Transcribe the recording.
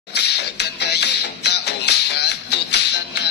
Daghan kayo tao mga tanan.